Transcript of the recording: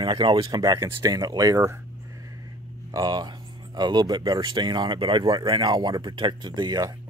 And I can always come back and stain it later. A little bit better stain on it, but right now I want to protect the